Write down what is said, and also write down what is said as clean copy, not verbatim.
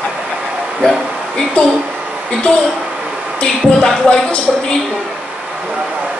Ya, itu tipe takwa itu seperti itu.